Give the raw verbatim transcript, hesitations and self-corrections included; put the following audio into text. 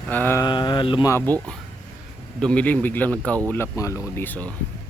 Ah, lumabo. Dumilim, biglang nagkaulap mga lodi. So.